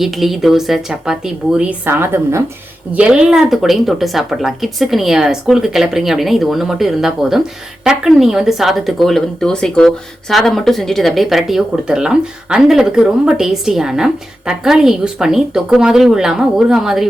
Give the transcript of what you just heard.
இட்லி, தோசை, சப்பாத்தி, பூரி, சாதம்னு எல்லாத்துக்கூடையும் தொட்டு சாப்பிடலாம். கிட்ஸுக்கு நீங்கள் ஸ்கூலுக்கு கிளப்புறீங்க அப்படின்னா இது ஒன்று மட்டும் இருந்தால் போதும். டக்குன்னு நீங்கள் வந்து சாதத்துக்கோ இல்லை வந்து தோசைக்கோ சாதம் மட்டும் செஞ்சுட்டு இதை அப்படியே பிரட்டியோ கொடுத்துடலாம். அந்தளவுக்கு ரொம்ப டேஸ்டியான தக்காளியை யூஸ் பண்ணி தொக்கு மாதிரி இல்லாமல் ஊறுகாய் மாதிரி.